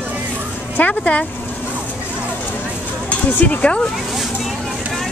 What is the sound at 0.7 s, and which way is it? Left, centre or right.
Speech, left.